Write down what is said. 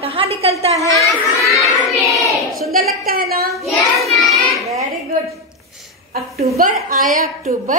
कहाँ निकलता है? सुंदर लगता है ना? Very good. अक्टूबर आया अक्टूबर।